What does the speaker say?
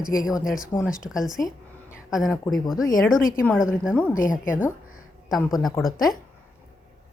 ಮಜ್ಜಿಗೆಗೆ ಒಂದೆರಡು ಸ್ಪೂನಷ್ಟು ಕಲಸಿ ಅದನ್ನು ಕುಡಿಬೋದು. ಎರಡು ರೀತಿ ಮಾಡೋದ್ರಿಂದನೂ ದೇಹಕ್ಕೆ ಅದು ತಂಪನ್ನು ಕೊಡುತ್ತೆ.